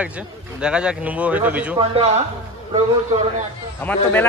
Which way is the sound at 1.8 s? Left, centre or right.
Centre.